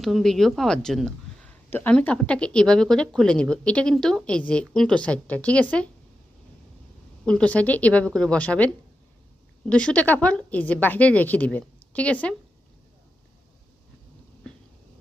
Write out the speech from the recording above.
নতুন ভিডিও পাওয়ার জন্য। তো আমি কাপড়টাকে এভাবে করে খুলে নিব। এটা কিন্তু এই যে উল্টো সাইডটা, ঠিক আছে? উল্টো সাইডে এভাবে করে বসাবেন। দুশোতে কাপড় এই যে বাইরে রেখে দিবেন, ঠিক আছে?